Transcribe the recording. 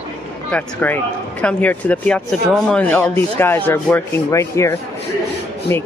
That's great. Come here to the Piazza Duomo and all these guys are working right here.